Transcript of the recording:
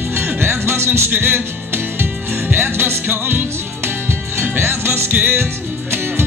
Etwas entsteht, etwas kommt, etwas geht.